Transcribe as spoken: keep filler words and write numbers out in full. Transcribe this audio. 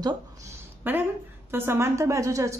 તો બરાબર? તો સમાંતર બાજુ.